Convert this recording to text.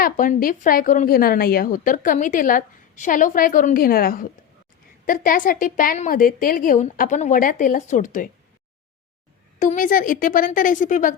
आपण deep fry करून घेणार नाही आहोत, तर कमी तेलात शॅलो फ्राय करून घेणार आहोत. तर त्यासाठी पॅनमध्ये तेल घेऊन आपण वड्या तेलात सोडतोय. तुम्ही जर इथेपर्यंत रेसिपी बघ.